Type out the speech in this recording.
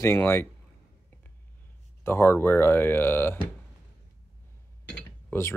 Like the hardware I was